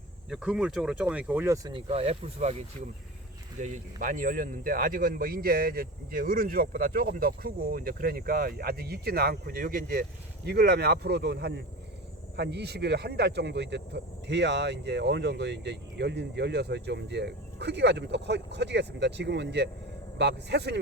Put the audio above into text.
이제 그물 쪽으로 조금 이렇게 올렸으니까 애플 수박이 지금 이제 많이 열렸는데, 아직은 뭐 이제 어른 주걱보다 조금 더 크고 이제 그러니까 아직 익지는 않고, 이제 여기 이제 익으려면 앞으로도 한 20일 한 달 정도 이제 더 돼야 이제 어느 정도 이제 열려서 좀 이제 크기가 좀 더 커지겠습니다. 지금은 이제 막 새순이.